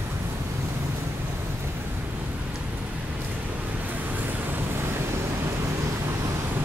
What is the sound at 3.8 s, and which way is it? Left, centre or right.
Vehicle, right.